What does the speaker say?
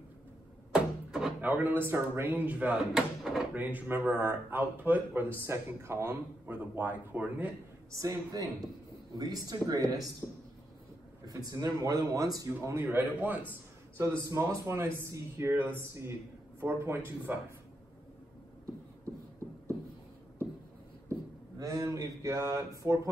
Now we're going to list our range values. Range, remember, our output or the second column or the y coordinate. Same thing, least to greatest. If it's in there more than once, you only write it once. So the smallest one I see here, let's see, 4.25. Then we've got 4.